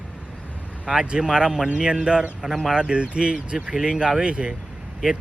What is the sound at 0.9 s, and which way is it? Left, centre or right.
Speech, right.